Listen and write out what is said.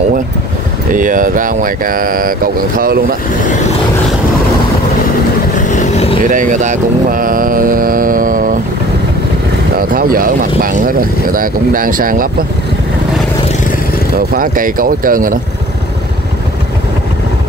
Thì ra ngoài cầu Cần Thơ luôn đó. Thì đây người ta cũng tháo dỡ mặt bằng hết rồi, người ta cũng đang san lấp á, rồi phá cây cối trơn rồi đó.